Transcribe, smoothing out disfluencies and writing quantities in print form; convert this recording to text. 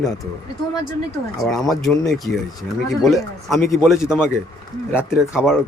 না তো। তোমার জন্যই তো হয়েছে। আবার আমার জন্যই কি হয়েছে? আমি কি বলেছি তোমাকে রাত্রে খাবার?